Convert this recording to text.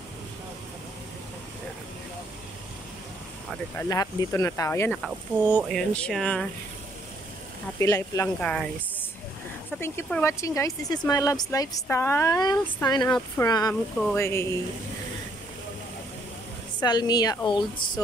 Ayan. O, dito, lahat dito na tao. Ayan, nakaupo. Ayan siya. Happy life lang, guys. So, thank you for watching, guys. This is My Love's Lifestyle. Sign out from Kuwait. Salmiya Old.